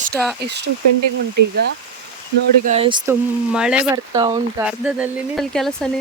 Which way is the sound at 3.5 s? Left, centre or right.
Centre.